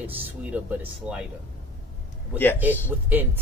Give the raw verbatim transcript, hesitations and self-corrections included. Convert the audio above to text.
It's sweeter, but it's lighter. With Yes. It, within.